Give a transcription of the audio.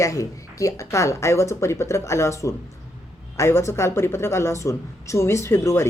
आहे की काल आयोगाचं परिपत्रक आलं असून, आयोगाचं काल परिपत्रक आलं असून 24 फेब्रुवारी.